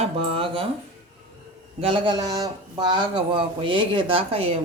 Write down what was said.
బాగా గలగల బాగా వేగేదాకా.